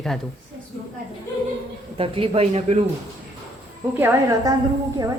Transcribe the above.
ખાધું તકલીફ ભાઈ ને પેલું શું કહેવાય, રતાંદરું શું કહેવાય?